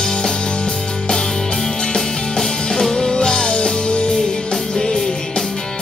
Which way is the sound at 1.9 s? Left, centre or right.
Centre.